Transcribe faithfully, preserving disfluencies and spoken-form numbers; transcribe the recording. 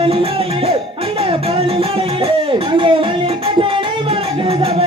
மலையிலே, அந்த பழனி மலையிலே, அங்கே வள்ளி கட்டணை மணக்குது.